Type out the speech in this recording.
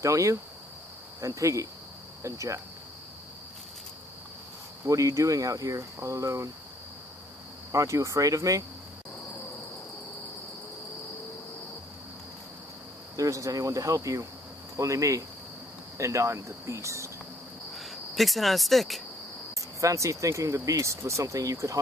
Don't you? And Piggy. And Jack. What are you doing out here, all alone? Aren't you afraid of me? There isn't anyone to help you. Only me. And I'm the beast. Pigskin on a stick. Fancy thinking the beast was something you could hunt.